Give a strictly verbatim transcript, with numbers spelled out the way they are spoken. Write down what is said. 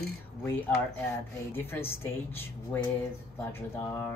We are at a different stage with Vajradhar.